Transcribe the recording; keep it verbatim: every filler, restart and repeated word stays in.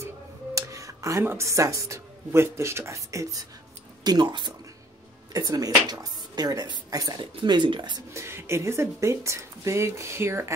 I'm obsessed with this dress. It's fucking awesome. It's an amazing dress. There it is. I said it. It's an amazing dress. It is a bit big here.